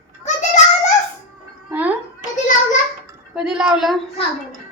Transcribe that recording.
कधी लावलास? हा? कधी लावला? कधी लावलं? साबण.